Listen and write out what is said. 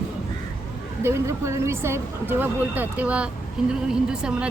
देवेंद्र फडणवीस साहेब जेव्हा बोलतात तेव्हा हिंदू हिंदू सम्राट.